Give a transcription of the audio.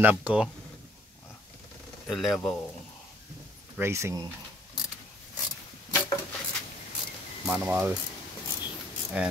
Nabco Elevo Racing manual. And